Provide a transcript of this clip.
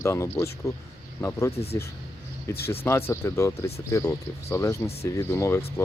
Дану бочку на протязі від 16 до 30 років, в залежності від умов експлуатації.